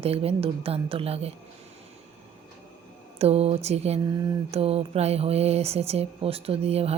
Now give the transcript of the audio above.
দেখবেন দুর্দান্ত লাগে। তো চিকেন তো প্রায় হয়ে এসেছে, পোস্ত দিয়ে।